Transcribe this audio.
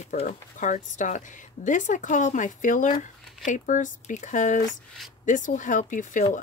Cardstock. This I call my filler papers because this will help you fill